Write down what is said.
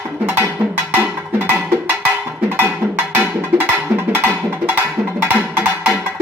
(no speech)